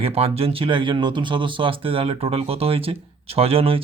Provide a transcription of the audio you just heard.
আগে পাঁচজন ছিল, একজন নতুন সদস্য আসতে, তাহলে টোটাল কত হয়েছে? ছজন হয়েছে।